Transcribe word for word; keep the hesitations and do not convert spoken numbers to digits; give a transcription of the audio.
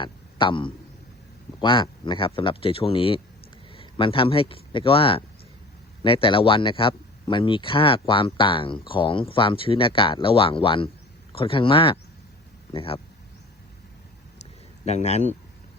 ต่ำ มากนะครับสำหรับในช่วงนี้ มันทำให้เรียกว่า ในแต่ละวันนะครับ มันมีค่าความต่างของความชื้นอากาศระหว่างวันค่อนข้างมาก นะครับ ดังนั้น